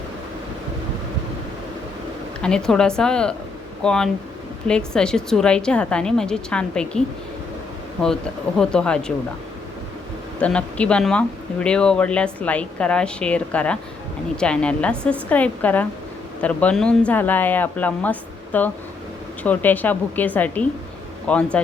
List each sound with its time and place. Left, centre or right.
2.4 s speech: centre
8.0 s speech: centre
10.4 s speech: centre